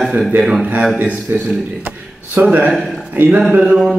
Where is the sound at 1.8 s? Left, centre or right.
Right.